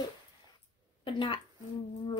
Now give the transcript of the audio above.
But not.